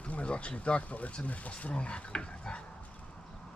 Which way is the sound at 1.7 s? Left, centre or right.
Left.